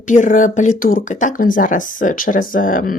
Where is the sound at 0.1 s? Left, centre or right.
Left.